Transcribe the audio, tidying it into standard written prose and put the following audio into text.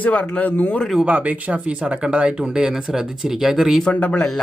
പറഞ്ഞിട്ടുള്ളത് 100 രൂപ അപേക്ഷാ ഫീസ് അടക്കേണ്ടതായിട്ടുണ്ട് എന്ന് ശ്രദ്ധിച്ചിരിക്കുക. ഇത് റീഫണ്ടബിൾ അല്ല.